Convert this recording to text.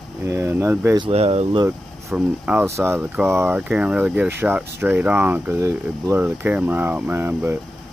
Yeah, and that's basically how it looked from outside of the car. I can't really get a shot straight on because it blurred the camera out, man. But